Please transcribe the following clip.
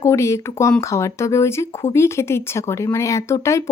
করি একটু কম খাওয়ার, তবে ওই যে খুবই খেতে ইচ্ছা করে, মানে এতটাই।